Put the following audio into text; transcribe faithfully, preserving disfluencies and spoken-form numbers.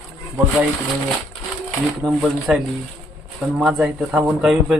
बघा इकडं एक नंबर दिसायली, पण माझा इथं थांबून काही उपयोग.